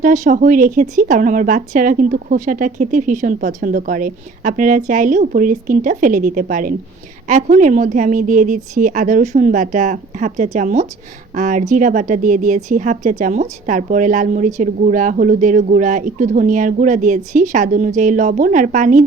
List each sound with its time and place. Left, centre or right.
0.0 s speech: right